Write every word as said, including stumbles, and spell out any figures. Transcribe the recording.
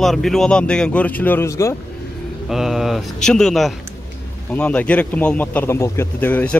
Билип алам деген көрүүчүлөрүбүзгө чындыгында мынандай керектүү маалыматтардан болуп кетти деп эсеп.